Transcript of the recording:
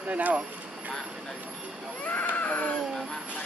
នៅណាបង? អូ។